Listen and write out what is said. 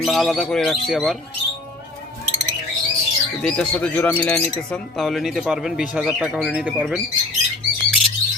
আমরা আলাদা করে রাখছি। আবার যদি এটার সাথে জোড়া মিলায় নিতে চান তাহলে নিতে পারবেন, 20,000 টাকা হলে নিতে পারবেন।